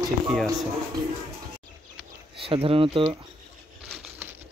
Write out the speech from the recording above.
ঠিকই আছে। সাধারণত।